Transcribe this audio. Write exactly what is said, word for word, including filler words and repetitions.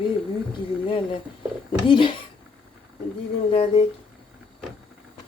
Büyük dilimlerle dilim, dilimledik.